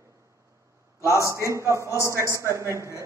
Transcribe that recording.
Class 10 का first experiment है।